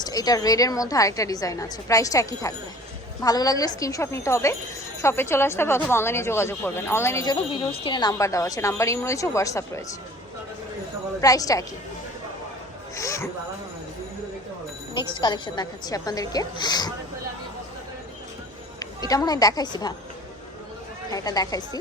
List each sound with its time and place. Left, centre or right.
0.0 s speech: centre
11.2 s speech: centre
13.0 s a sound: centre
14.9 s speech: centre
18.8 s a woman's voice: centre
21.1 s speech: centre